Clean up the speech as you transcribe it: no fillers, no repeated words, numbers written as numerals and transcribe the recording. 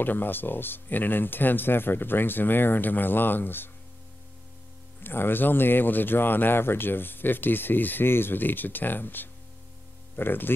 Muscles in an intense effort to bring some air into my lungs. I was only able to draw an average of 50 cc's with each attempt, but at least